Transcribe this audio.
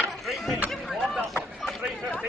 3 piece. Want that one. 350.